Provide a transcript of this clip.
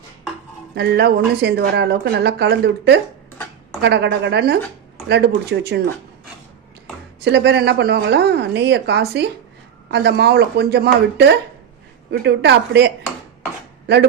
நல்லா ஒன்று சேர்ந்து வர அளவுக்கு நல்லா கலந்து விட்டு கட கட கடன்னு லட்டு பிடிச்சி வச்சிடணும். சில பேர் என்ன பண்ணுவாங்களா, நெய்யை காசி அந்த மாவில் கொஞ்சமாக விட்டு விட்டு விட்டு அப்படியே லட்டு.